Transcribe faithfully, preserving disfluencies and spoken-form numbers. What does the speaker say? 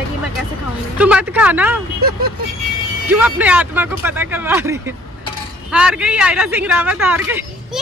कि मैं कैसे खाऊंगी। तू मत खाना, क्यों अपने आत्मा को पता करवा रही है। हार गई आयरा सिंह रावत, हार गई।